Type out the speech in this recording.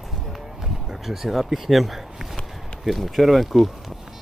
Takže si napichnem jednu červenku.